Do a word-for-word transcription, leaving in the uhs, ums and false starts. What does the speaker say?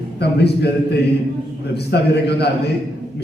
Tam w Izbie tej wystawie regionalnej.